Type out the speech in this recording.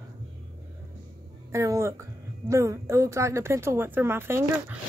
And then look, boom, it looks like the pencil went through my finger.